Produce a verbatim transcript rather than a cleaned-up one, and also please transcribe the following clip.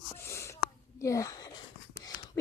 Yeah.